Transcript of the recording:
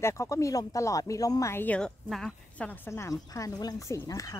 แต่เขาก็มีลมตลอดมีร่มไม้เยอะนะสำหรับสนามภาณุรังษีนะคะ